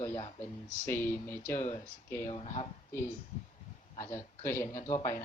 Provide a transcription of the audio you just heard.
ตัวอย่างเป็น C major scale นะครับ ที่ อาจจะเคยเห็นกันทั่วไปนะ